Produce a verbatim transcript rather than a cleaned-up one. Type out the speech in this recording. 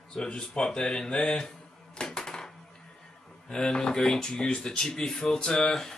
So just pop that in there. And I'm going to use the Chippy filter.